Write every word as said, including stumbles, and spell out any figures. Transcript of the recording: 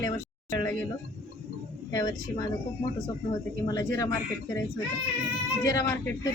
वर्षी गेलो. यावर्षी माझं खूप मोठं स्वप्न होतं की मला जिरा मार्केट फिरायचं होतं. जिरा मार्केट फिर.